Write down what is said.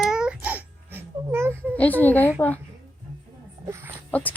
예준이가 해봐. 어떻게?